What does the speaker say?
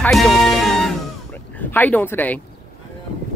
How you doing today? How you doing today?